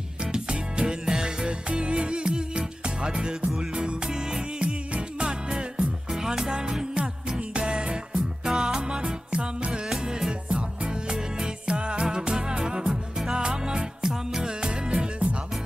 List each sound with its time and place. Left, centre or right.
0.2 s music: right
8.5 s music: centre
9.7 s music: centre; by 15.2 s right